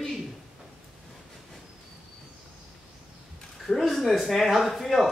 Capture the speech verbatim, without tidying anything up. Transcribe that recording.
Cruising this, man. How's it feel?